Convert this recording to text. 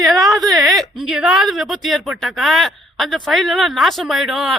இங்க ஏதாவது விபத்து ஏற்பட்டாக்கா அந்த ஃபைல் எல்லாம் நாசமாயிடும்.